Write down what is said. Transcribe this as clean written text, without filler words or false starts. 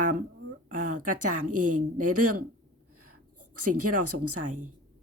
กระจ่างเองในเรื่อง สิ่งที่เราสงสัย